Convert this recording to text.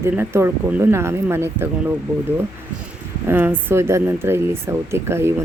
ಇದನ್ನು ತೊಳ್ಕೊಂಡು ನಾವೇ ಮನೆಗೆ ತಗೊಂಡು ಹೋಗ್ಬೋದು. ಸೊ ಇದಾದ ನಂತರ ಇಲ್ಲಿ ಸೌತೆಕಾಯಿ.